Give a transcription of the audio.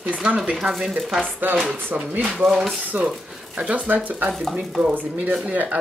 He's going to be having the pasta with some meatballs, so I just like to add the meatballs immediately. I add